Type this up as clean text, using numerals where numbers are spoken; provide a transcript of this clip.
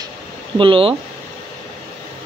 বলো।